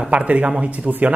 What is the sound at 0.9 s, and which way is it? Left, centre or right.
Speech, right.